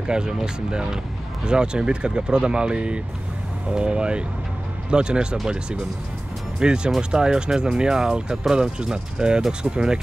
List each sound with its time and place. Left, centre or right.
0.0 s speech: centre
6.6 s speech: right